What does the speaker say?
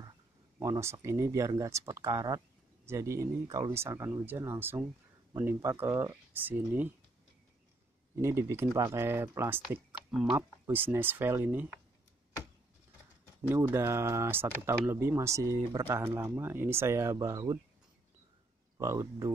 monosok ini biar nggak cepat karat. Jadi ini kalau misalkan hujan langsung menimpa ke sini. Ini dibikin pakai plastik map business file ini. Ini udah 1 tahun lebih masih bertahan lama. Ini saya baut.